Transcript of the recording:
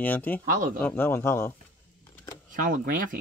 Yanti. Hollow though. Oh, that one's hollow. Holographic.